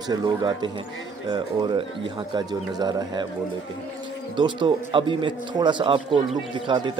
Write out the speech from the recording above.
से लोग आते हैं और यहाँ का जो नज़ारा है वो लेते हैं। दोस्तों, अभी मैं थोड़ा सा आपको लुक दिखा देता।